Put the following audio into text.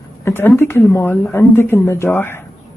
أنت عندك المال، عندك النجاح.